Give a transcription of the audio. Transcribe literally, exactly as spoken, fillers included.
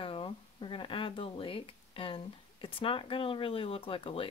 So we're gonna add the lake, and it's not gonna really look like a lake.